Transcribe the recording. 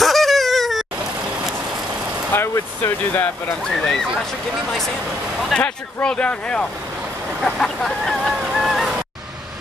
I would so do that, but I'm too lazy. Patrick, give me my sandwich. Patrick, roll downhill.